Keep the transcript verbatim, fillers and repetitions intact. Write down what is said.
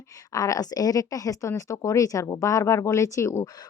আর এর একটা হেস্ত নেস্ত করেই ছাড়বো। বারবার বলেছি।